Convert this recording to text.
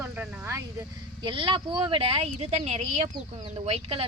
சொல்கிறேன்னா, இது எல்லா பூவை விட இதுதான் நிறைய பூக்குங்க. இந்த ஒயிட் கலர்.